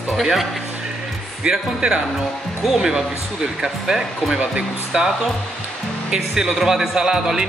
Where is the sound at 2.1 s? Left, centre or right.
Centre.